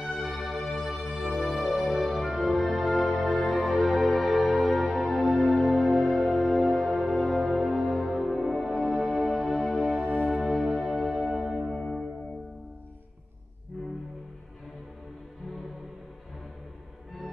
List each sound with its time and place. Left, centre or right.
0.0 s music: centre
9.5 s music: centre
9.8 s music: centre
10.2 s music: centre
11.7 s music: centre